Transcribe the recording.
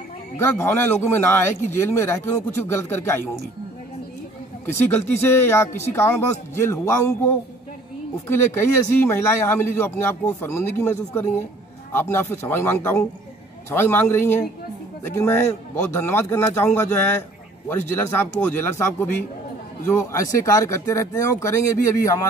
गलत भावनाएं लोगों में ना आए कि जेल में रह के उन्होंने कुछ गलत करके आई होंगी, किसी गलती से या किसी कारणवश जेल हुआ उनको। उसके लिए कई ऐसी महिलाएं यहाँ मिली जो अपने आप को शर्मिंदगी महसूस कर रही हैं, अपने आप से क्षमा मांगता हूँ, क्षमा मांग रही हैं। लेकिन मैं बहुत धन्यवाद करना चाहूँगा जो है वरिष्ठ जेलर साहब को, जेलर साहब को भी, जो ऐसे कार्य करते रहते हैं और करेंगे भी। अभी हमारा।